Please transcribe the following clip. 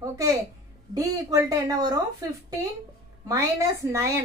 Okay, D equal to என்ன வரும்? 15 minus 9.